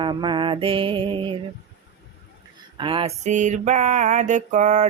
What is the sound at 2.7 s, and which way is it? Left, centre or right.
Mantra, right.